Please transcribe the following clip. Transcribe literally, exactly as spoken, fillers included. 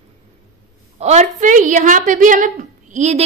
और फिर यहाँ पे भी हमें ये।